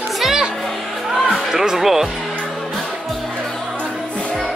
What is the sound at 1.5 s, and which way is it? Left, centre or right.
Music, centre.